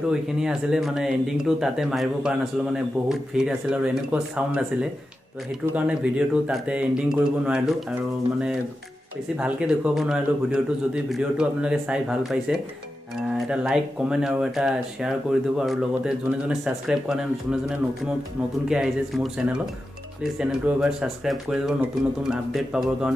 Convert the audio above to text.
তো এইখিনিয়ে আছিলে, মানে এণ্ডিংটো তাতে মাৰিব পৰা নাছিলোঁ, মানে বহুত ভিৰ আছিলে আৰু এনেকুৱা চাউণ্ড আছিলে, তো সেইটোৰ কাৰণে ভিডিঅ'টো তাতে এণ্ডিং কৰিব নোৱাৰিলোঁ আৰু মানে বেছি ভালকৈ দেখুৱাব নোৱাৰিলোঁ ভিডিঅ'টো। যদি ভিডিঅ'টো আপোনালোকে চাই ভাল পাইছে, এটা লাইক, কমেণ্ট আৰু এটা শ্বেয়াৰ কৰি দিব। আৰু লগতে যোনে যোনে ছাবস্ক্ৰাইব কৰা নাই, যোনে যোনে নতুনকৈ আহিছে মোৰ চেনেলত, প্লিজ চেনেলটো এবাৰ ছাবস্ক্ৰাইব কৰি দিব নতুন নতুন আপডেট পাবৰ কাৰণে।